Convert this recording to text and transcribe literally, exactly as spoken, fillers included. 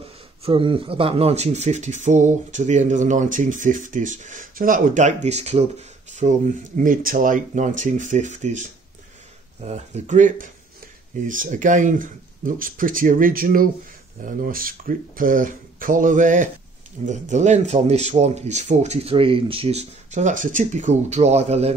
from about nineteen fifty-four to the end of the nineteen fifties. So that would date this club from mid to late nineteen fifties. Uh, the grip is again looks pretty original. A nice grip uh, collar there. And the, the length on this one is forty-three inches, so that's a typical driver length.